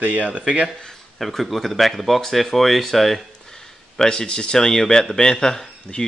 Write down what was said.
The figure. Have a quick look at the back of the box there for you. So basically it's just telling you about the Bantha, the